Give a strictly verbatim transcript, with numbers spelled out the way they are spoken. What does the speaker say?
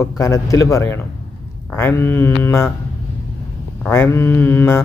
കനത്തിൽ പറയണം. അമ്മ അമ്മ.